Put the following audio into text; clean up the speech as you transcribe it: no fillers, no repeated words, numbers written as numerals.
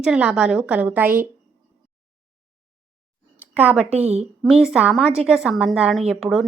లాభాలు కలుగుతాయి. కాబట్టి మీ సామాజిక సంబంధాలను ఎప్పుడూ